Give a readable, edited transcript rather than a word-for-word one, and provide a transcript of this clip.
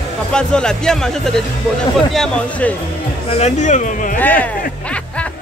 Papa Zola, bien manger, c'est du bonheur, faut bien manger. Nalandi yo, mama.